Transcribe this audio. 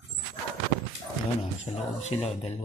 Ayun, oh, sa loob sila, dalawa.